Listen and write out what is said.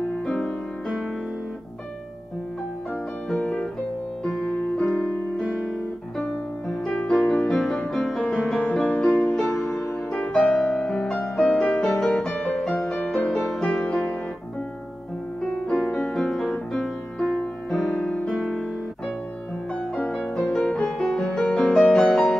(no speech)